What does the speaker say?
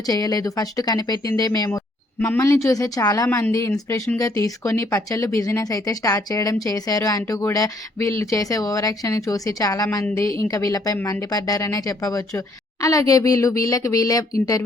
చేయలేదు. ఫస్ట్ కనిపెట్టిందే మేము. మమ్మల్ని చూసే చాలామంది ఇన్స్పిరేషన్గా తీసుకొని పచ్చళ్ళు బిజినెస్ అయితే స్టార్ట్ చేయడం చేశారు అంటూ కూడా వీళ్ళు చేసే ఓవర్ యాక్షన్ చూసి చాలామంది ఇంకా వీళ్ళపై మండిపడ్డారనే చెప్పవచ్చు. అలాగే వీళ్ళు వీళ్ళకి వీళ్ళే ఇంటర్వ్యూ.